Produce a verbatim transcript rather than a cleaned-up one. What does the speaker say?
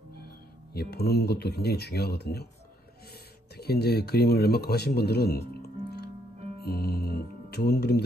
이게 보는 것도 굉장히 중요하거든요. 특히 이제 그림을 웬만큼 하신 분들은 음, 좋은 그림들.